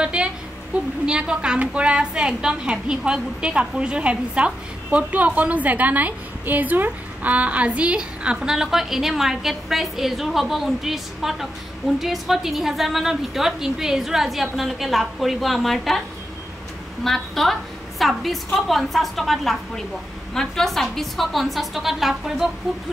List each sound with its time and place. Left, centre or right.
0.0 s a sound: centre
1.0 s a woman's voice: centre
17.0 s a woman's voice: centre